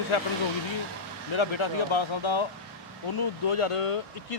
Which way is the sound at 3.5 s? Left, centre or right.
Left.